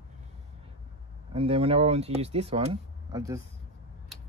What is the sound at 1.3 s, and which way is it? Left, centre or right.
Speech, centre.